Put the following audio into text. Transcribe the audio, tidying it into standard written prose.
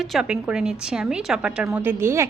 Chopping করে নিচ্ছি আমি। চপারটার মধ্যে দিয়ে।